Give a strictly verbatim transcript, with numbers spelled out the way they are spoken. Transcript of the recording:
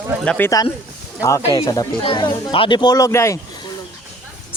Dapitan? Okay, sa Dapitan. Ah, Dipolog day.